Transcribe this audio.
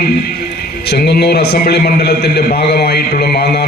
Chengannur assembly മണ്ഡലത്തിന്റെ ഭാഗമായിട്ടുള്ള മാന്നാർ.